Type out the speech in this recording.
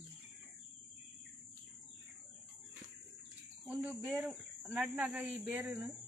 ಒಂದು ಬೇರು ನಡ್ನಾಗ ಈ ಬೇರನ್ನು.